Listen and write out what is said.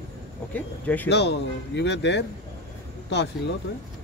Okay, Jai Shri. No, you were there? तो आशिल्लो थंय?